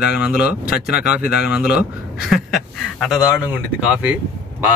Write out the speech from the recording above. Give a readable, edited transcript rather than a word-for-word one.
తాగను అందులో, చచ్చిన కాఫీ తాగను అందులో, అంత దారుణంగా ఉండిద్ది కాఫీ. బాగా.